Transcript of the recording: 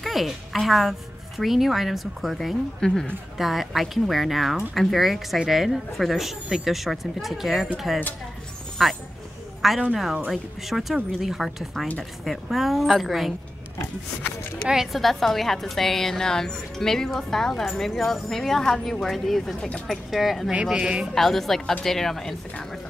Great. I have 3 new items of clothing that I can wear now. I'm very excited for those, like those shorts in particular, because I don't know, like shorts are really hard to find that fit well. Agree. All right, so that's all we had to say, and maybe we'll style them. Maybe I'll have you wear these and take a picture, and then I'll just like update it on my Instagram or something.